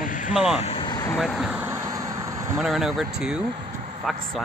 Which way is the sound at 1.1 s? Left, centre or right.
Centre.